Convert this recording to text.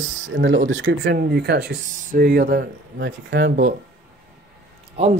In the little description, you can actually see, I don't know if you can, but on